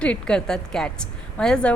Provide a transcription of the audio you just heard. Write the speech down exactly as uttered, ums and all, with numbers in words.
Treat करतात cats. माझ्या जवळ.